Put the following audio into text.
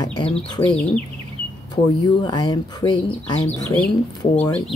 I am praying for you. I am praying. I am praying for.